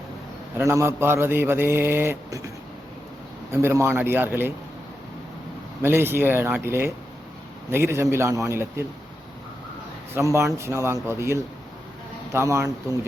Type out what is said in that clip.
ஹர நம பார்வதிபதே. எம்பெருமான் அடியார்களே, மலேசிய நாட்டிலே நெகிரி செம்பிலான் மாநிலத்தில் சிரம்பான் சினவாங் பகுதியில் தாமான் துங்.